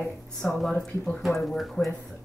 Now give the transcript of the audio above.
So a lot of people who I work with.